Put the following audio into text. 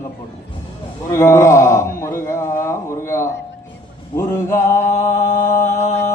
Muruga Muruga Muruga. Muruga.